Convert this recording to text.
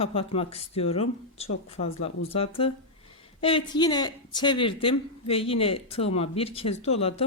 Kapatmak istiyorum. Çok fazla uzadı. Evet, yine çevirdim ve yine tığıma bir kez doladım.